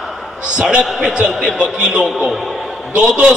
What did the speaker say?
सड़क पे चलते वकीलों को 2-2।